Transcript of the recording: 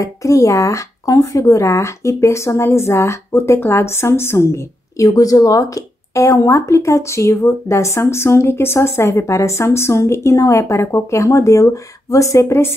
Criar, configurar e personalizar o teclado Samsung. E o Good Lock é um aplicativo da Samsung que só serve para Samsung e não é para qualquer modelo. Você precisa